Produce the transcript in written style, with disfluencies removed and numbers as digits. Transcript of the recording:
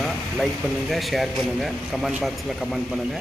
Like பண்ணுங்கள், share பண்ணுங்கள், comment பாக்ஸில் கமெண்ட் பண்ணுங்கள்.